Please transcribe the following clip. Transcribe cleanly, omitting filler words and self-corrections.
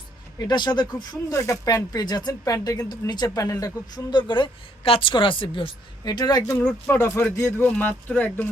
এটার সাথে খুব সুন্দর একটা প্যান্ট পেয়ে যাচ্ছেন। প্যান্টে কিন্তু নিচের প্যানেলটা খুব সুন্দর করে কাজ করা আছে ভিউয়ার্স। এটারও একদম লুটপাট অফারে দিয়ে দেবো মাত্র একদম।